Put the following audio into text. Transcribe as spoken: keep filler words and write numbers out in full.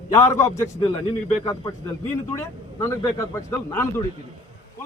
ಯಾರಿಗೂ ಅಬ್ಜೆಕ್ಷನ್ ಇಲ್ಲ. ನಿನಗೆ ಬೇಕಾದ ಪಕ್ಷದಲ್ಲಿ ನೀನು ದುಡಿ, ನನಗೆ ಬೇಕಾದ ಪಕ್ಷದಲ್ಲಿ ನಾನು ದುಡಿತೀನಿ.